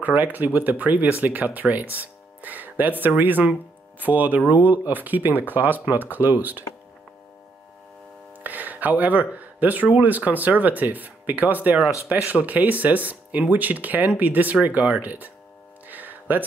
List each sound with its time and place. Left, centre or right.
0.0 s speech: right
8.5 s speech: right
15.9 s music: right